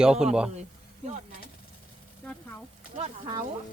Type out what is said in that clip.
ยวพุ่นบ่ ยอดไหน ยอดเขา ยอดเขา